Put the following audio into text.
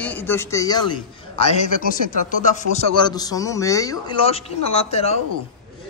E 2 TI ali. Aí a gente vai concentrar toda a força agora do som no meio e lógico que na lateral.